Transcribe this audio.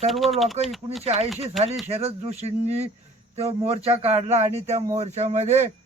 सर्व लोक 1980 साली शरद जोशींनी तो मोर्चा काढला आणि त्या मोर्चामध्ये.